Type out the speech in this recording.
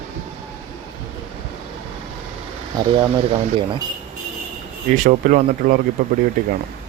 അറിയാവുന്നവർ കമൻറ്റ് ചെയ്യണേ. ഈ ഷോപ്പിൽ വന്നിട്ടുള്ളവർക്ക് ഇപ്പോൾ പിടികിട്ടി കാണും.